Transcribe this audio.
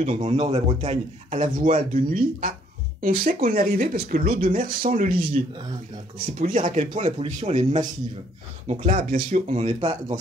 Donc dans le nord de la Bretagne, à la voile de nuit, ah, on sait qu'on est arrivé parce que l'eau de mer sent l'olivier. Ah, c'est pour dire à quel point la pollution elle est massive. Donc là, bien sûr, on n'en est pas dans